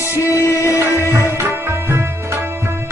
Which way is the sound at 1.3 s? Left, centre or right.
Right.